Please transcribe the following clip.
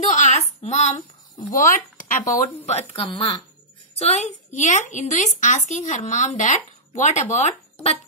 Indu asks mom, what about Bathukamma? So here Indu is asking her mom that what about